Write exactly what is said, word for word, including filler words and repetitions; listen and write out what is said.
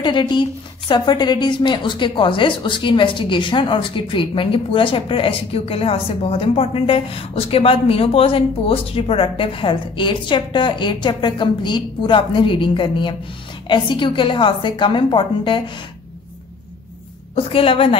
Fertility, सबफर्टिलिटीज में उसके causes, उसकी इन्वेस्टिगेशन और उसकी ट्रीटमेंट, ये पूरा chapter S E Q के लिहाज से बहुत इंपॉर्टेंट है। उसके बाद menopause and post reproductive health, eighth chapter, eighth chapter complete पूरा आपने रीडिंग करनी है। S E Q के लिहाज से कम इंपॉर्टेंट है। उसके अलावा।